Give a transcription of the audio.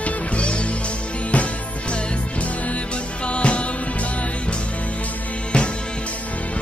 When this has never found my.